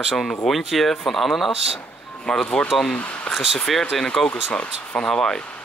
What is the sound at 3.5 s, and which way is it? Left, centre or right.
Speech, centre.